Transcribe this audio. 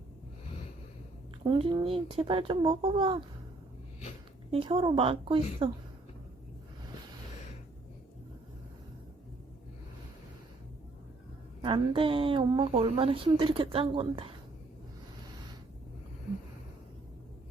공주님, 제발 좀 먹어봐. 이 혀로 막고 있어. 안 돼. 엄마가 얼마나 힘들게 짠 건데.